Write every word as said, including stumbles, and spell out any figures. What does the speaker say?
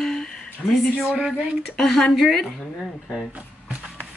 How many did you order again? A hundred. A hundred? Okay.